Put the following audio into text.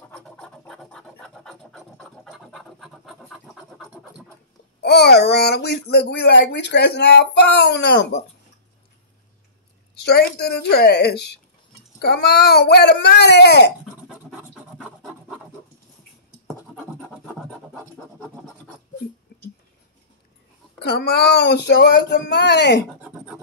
All right, Ronald, we scratching our phone number. Straight to the trash. Come on, where the money at? Come on, show us the money.